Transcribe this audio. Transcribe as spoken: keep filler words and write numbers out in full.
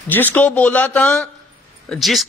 जिसको बोला था जिस।